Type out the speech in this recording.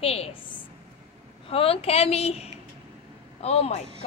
Face. Huh, Cammy? Oh my.